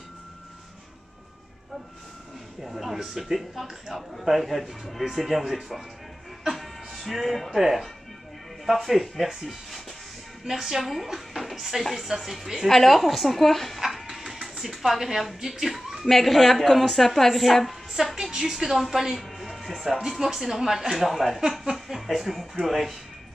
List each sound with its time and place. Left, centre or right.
2.6 s a woman's voice: centre
6.4 s music: centre
7.5 s a woman's voice: centre
10.4 s speech: centre
12.6 s speech: centre
13.7 s music: centre
14.6 s speech: centre
18.0 s a woman's voice: centre
19.4 s a sound: centre
20.0 s speech: centre